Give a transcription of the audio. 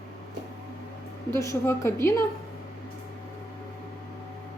Душова кабіна.